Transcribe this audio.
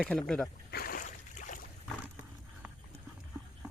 দেখেন আপনারা।